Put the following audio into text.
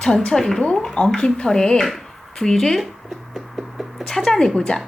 전처리로 엉킨 털의 부위를 찾아내고자.